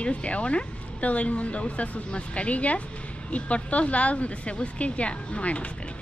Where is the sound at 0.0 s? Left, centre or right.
Left.